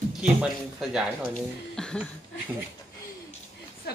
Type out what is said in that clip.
คีบมันขยายหน่อยนึง